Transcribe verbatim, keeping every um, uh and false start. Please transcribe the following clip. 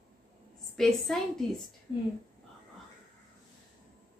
Space scientist? হুম। বাবা।